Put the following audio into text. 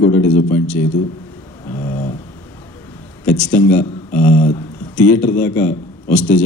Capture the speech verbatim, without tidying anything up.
కూడా డిసప్పాయింట్ చేయదు. ఆ, ఖచ్చితంగా థియేటర్ దాకా వస్తే.